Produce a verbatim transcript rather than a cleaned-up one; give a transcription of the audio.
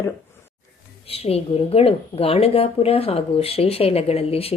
ಶ್ರೀ ಗುರುಗಳು ಗಾಣಗಾಪುರ ಹಾಗೂ ಶ್ರೀಶೈಲಗಳಲ್ಲಿ.